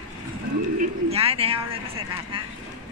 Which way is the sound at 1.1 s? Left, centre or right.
Centre.